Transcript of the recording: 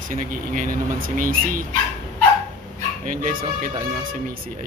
Kasi nag-iingay na naman si Macy. Ayun guys, oh, kita nyo si Macy.